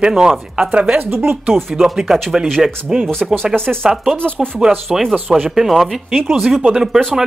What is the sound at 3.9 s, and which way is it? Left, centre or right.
Speech, centre.